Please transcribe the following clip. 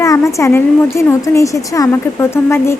আমার চ্যানেলের মধ্যে নতুন এসেছো, আমাকে প্রথমবার।